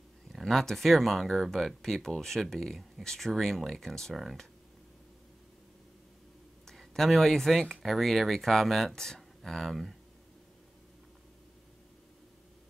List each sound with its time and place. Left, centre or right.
0.3 s speech: centre
6.6 s speech: centre